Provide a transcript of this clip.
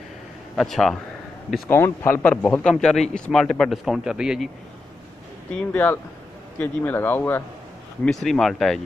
अच्छा, डिस्काउंट फल पर बहुत कम चल रही है, इस माल्टे पर डिस्काउंट चल रही है जी। 3 रियाल केजी में लगा हुआ है, मिस्री माल्टा है जी।